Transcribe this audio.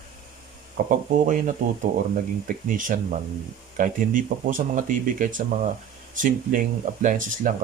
Kapag po kayo natuto or naging technician man, kahit hindi pa po sa mga TV, kahit sa mga simpleng appliances lang.